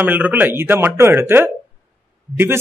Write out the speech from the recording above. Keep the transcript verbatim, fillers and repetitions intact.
இருக்குல்ல, இதை மட்டும் எடுத்து.